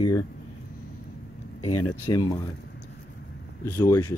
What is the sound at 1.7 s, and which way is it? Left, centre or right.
Speech, left.